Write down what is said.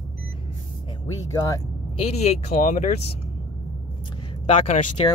And we got 88 kilometers. Back on our steering